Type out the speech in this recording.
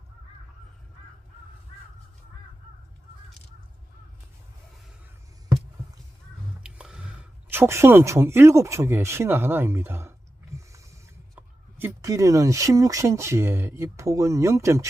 촉수는 총 7촉에 신화 하나입니다. 잎 길이는 16cm에 잎폭은 0.7.